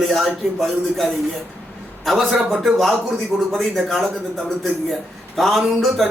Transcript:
யார்ட்டையும் பகிர்ந்துக்காதீங்க. அவசரப்பட்டு வாக்குறுதி கொடுப்பதை இந்த காலகட்டத்தை தவிர்த்துக்குங்க. தான் உண்டு தன்.